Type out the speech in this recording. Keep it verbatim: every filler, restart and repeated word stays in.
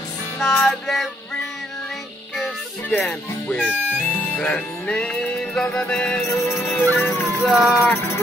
Not every link is stamped with the names of the men who lives are.